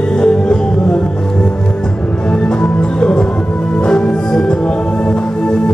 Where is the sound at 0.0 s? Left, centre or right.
Left.